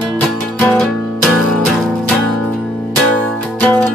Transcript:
(no speech)